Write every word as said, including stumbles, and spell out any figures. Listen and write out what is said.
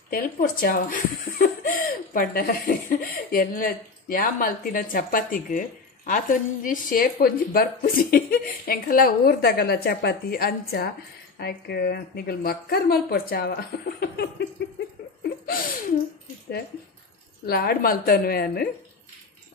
ತೆಲ್ಪೊರ್ಚಾವ ಪಂಡ ಎಲ್ಲ ಯಾ ಮಲ್ತಿನ ಚಪಾತಿಗ್ ಆತೊಂಜಿ ಶೇಪ್ ಒಂಜಿ ಬರ್ಪುಜಿ ಎಂಕಲ ಊರ್ದಾಗಲ ಚಪಾತಿ ಅಂಚ ಆಯ್ಕ್ ನಿಗಲ್ ಮಕ್ಕರ್ ಮಲ್ಪೊರ್ಚಾವ. ಲಾಡ್ ಮಲ್ತನು ಯಾನು.